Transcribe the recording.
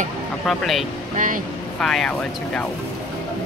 Or probably 5 hours to go.